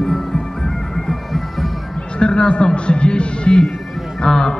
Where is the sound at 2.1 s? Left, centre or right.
Left.